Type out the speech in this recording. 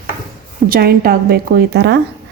Joint ಆಗಬೇಕು ಈ ಥರ.